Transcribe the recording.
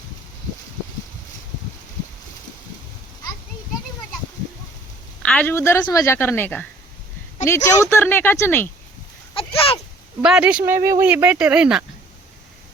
आज तो इधर ही मजा करूंगा. आज उधरच मजा करने का, नीचे उतरने काच नहीं. बारिश में भी वही बैठे रहना.